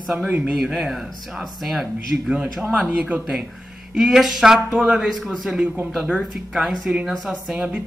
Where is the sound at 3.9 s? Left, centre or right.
Centre.